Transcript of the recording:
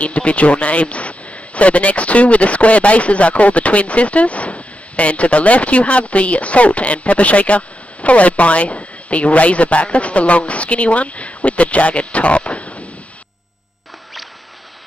Individual names. So the next two with the square bases are called the Twin Sisters. Then to the left you have the salt and pepper shaker, followed by the razorback. That's the long skinny one with the jagged top.